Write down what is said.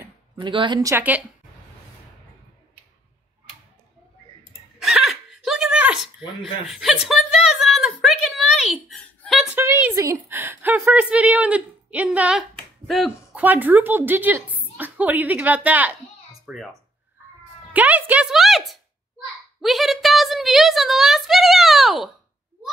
I'm going to go ahead and check it. Ha! Look at that! 1,000. It's 1,000 on the freaking money! That's amazing. Our first video in the quadruple digits. What do you think about that? That's pretty awesome. Guys, guess what? What? We hit 1,000 views on the last video!